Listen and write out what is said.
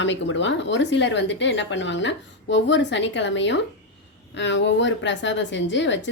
சாமி கும்பிடுவோம். ஒரு சிலர் வந்துட்டு என்ன பண்ணுவாங்கன்னா, ஒவ்வொரு சனிக்கிழமையும் ஒவ்வொரு பிரசாதம் செஞ்சு வச்சு.